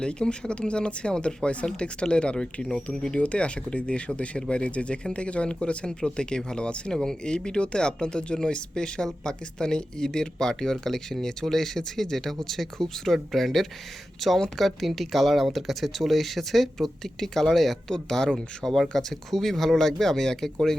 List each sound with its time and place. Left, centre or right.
0.0 s speech: left
6.9 s speech: centre
17.9 s speech: centre